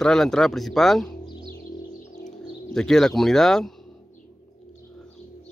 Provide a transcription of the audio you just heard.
La entrada principal de aquí de la comunidad.